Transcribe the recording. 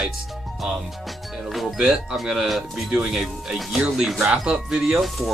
In a little bit, I'm going to be doing a yearly wrap-up video for